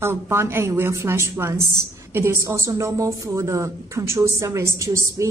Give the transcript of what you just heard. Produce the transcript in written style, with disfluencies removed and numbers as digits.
of BIMA will flash once. It is also normal for the control surface to spin.